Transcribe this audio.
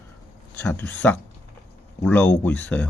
자두싹 올라오고 있어요.